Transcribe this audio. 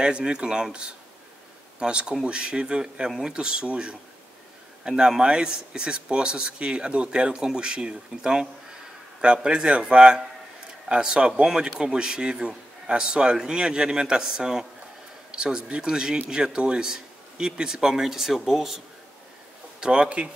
10 mil quilômetros. Nosso combustível é muito sujo, ainda mais esses postos que adulteram o combustível. Então, para preservar a sua bomba de combustível, a sua linha de alimentação, seus bicos de injetores e principalmente seu bolso, troque.